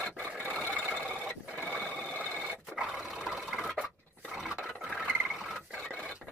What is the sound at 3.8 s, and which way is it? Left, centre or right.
Filing, right.